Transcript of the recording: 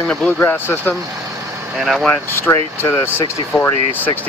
The Bluegrass system, and I went straight to the 60-40, 60.